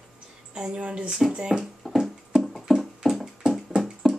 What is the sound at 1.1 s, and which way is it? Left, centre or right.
Speech, centre.